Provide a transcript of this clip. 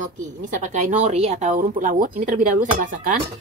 Gnocchi. Ini saya pakai nori atau rumput laut. Ini terlebih dahulu saya basahkan.